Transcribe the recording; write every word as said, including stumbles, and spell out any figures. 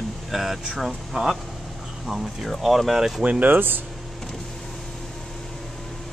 Uh, trunk pop, along with your automatic windows.